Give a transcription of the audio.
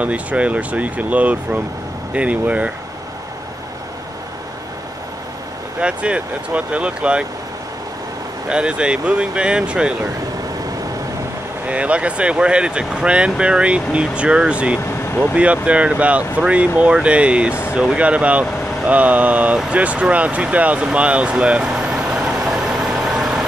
On these trailers so you can load from anywhere. But that's it. That's what they look like. That is a moving van trailer. And like I say, we're headed to Cranbury, New Jersey. We'll be up there in about 3 more days. So we got about just around 2,000 miles left.